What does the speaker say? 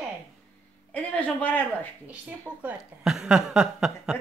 Edemezon var Allah aşkına. İşte bu kadar.